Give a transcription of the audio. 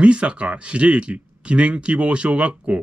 海坂茂之記念希望小学校。